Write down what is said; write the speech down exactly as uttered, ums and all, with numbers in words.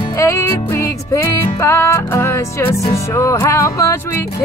Eight weeks paid by us just to show how much we care.